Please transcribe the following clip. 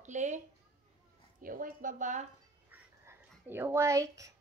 Lee, you awake, Baba? You awake?